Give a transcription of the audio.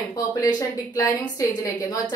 Population declining സ്റ്റേജിലേക്ക് എന്ന് വെച്ചാൽ.